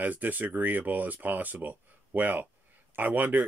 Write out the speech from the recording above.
As disagreeable as possible. Well, I wonder.